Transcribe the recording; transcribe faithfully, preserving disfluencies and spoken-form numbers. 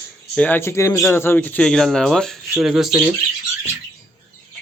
E, erkeklerimizden de tabii ki tüye girenler var. Şöyle göstereyim.